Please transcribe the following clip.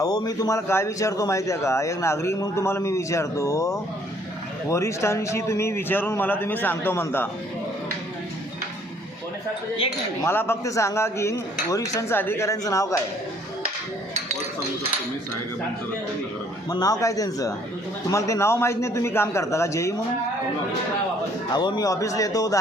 अहो, मी तुम्हाला काय विचारतो माहिती आहे का? एक नागरिक म्हणून तुम्हाला मी विचारतो, वरिष्ठांशी तुम्ही विचारून मला तुम्ही सांगतो म्हणता. मला फक्त सांगा की वरिष्ठांचं, अधिकाऱ्यांचं नाव काय? पद सांगू शकतो मी, सहाय्यक अभियंता रस्ते, नगर. मग नाव काय त्यांचं? तुम्हाला ते नाव माहीत नाही, तुम्ही काम करता का जेई म्हणून? अहो, मी ऑफिसला येतो.